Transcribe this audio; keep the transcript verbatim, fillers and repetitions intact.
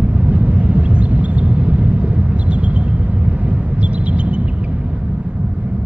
(no speech)